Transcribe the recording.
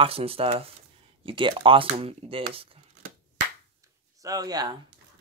And stuff, you get awesome disc. So yeah.